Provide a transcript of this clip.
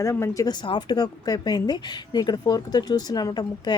కదా, మంచిగా సాఫ్ట్గా కుక్ అయిపోయింది. నేను ఇక్కడ ఫోర్క్తో చూస్తున్నాను అనమాట, ముక్క.